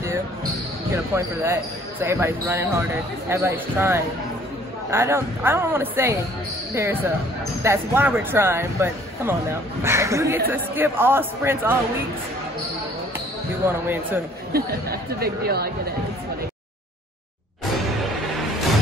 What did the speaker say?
Do. You get a point for that. So everybody's running harder. Everybody's trying. I don't want to say that's why we're trying, but come on now. If you get to skip all sprints all weeks, you want to win too. It's a big deal. I get it. It's funny.